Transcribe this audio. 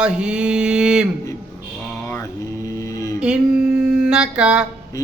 ইব্রাহিম। ইন্নাকা।